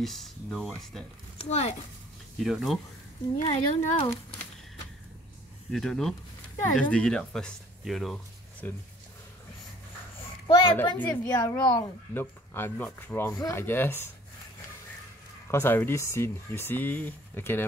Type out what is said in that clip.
Know what's that? What? You don't know? Yeah, I don't know. You don't know? You just dig Yeah, I don't know. it up first. You know soon. What happens if you are wrong? Nope, I'm not wrong, I guess. Cause I already seen. You see? Okay, never.